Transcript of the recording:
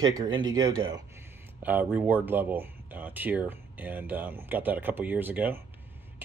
Kicker Indiegogo reward level tier, and got that a couple years ago.